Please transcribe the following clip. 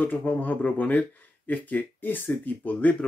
Nosotros vamos a proponer es que ese tipo de